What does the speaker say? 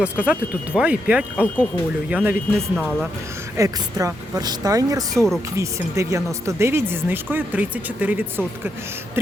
Сказати, тут 2,5 алкоголю, я навіть не знала. Екстра Варштайнер 48,99 зі знижкою 34%.